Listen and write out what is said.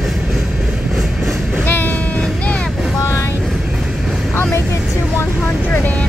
Nah, never mind. I'll make it to 100 and.